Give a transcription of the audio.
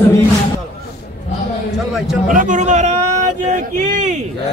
चल भाई चल। बोलो गुरु महाराज की।